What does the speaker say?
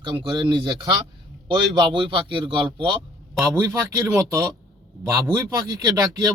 কাম করে নিজে খা। ওই বাবুই পাখির গল্প। বাবুই পাখির মতো বাবুই পাখিকে ডাকিয়ে।